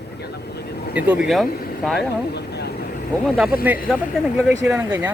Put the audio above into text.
Yung tubig na yun? Sayang, oh. Oo nga, dapat yan naglagay sila ng ganyan.